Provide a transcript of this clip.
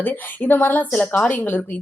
இந்த மாதிரிலாம் சில காரியங்கள் இருக்கும்.